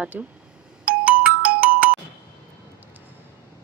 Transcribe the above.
हूँ।